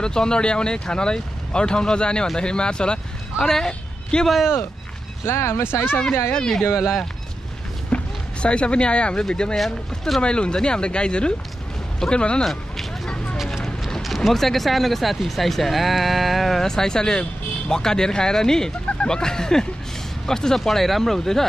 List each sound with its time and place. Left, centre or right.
0.0 s speech: centre
5.2 s speech: left
6.3 s speech: centre
6.7 s speech: centre
7.9 s a sound: left
9.3 s speech: left
9.6 s speech: centre
10.2 s speech: left
12.4 s a sound: centre
13.1 s vehicle: left
14.0 s speech: centre
16.6 s speech: centre